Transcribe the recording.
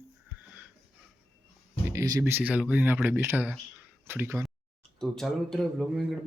એસી BC ચાલુ કરીને આપણે બેઠા હતા થોડીક વાર. તો ચાલો મિત્રો, બ્લોગમાં.